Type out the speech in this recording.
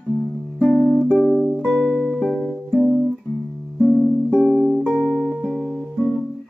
(no speech)